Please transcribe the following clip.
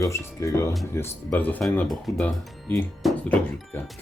Wszystkiego jest bardzo fajna, bo chuda i zdrowiutka.